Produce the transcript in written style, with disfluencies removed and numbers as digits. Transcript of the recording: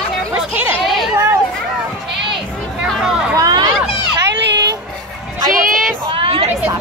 Where's Kaden? Chase, be careful. One. Kylie. Cheese. You guys stop.